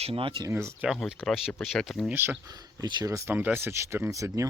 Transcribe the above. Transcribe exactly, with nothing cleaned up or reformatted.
Починати і не затягувати, краще почати раніше і через там десять-чотирнадцять днів.